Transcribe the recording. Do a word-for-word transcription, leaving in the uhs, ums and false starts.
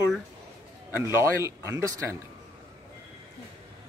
And loyal understanding.